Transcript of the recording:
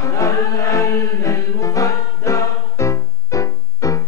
على العلم المفدى.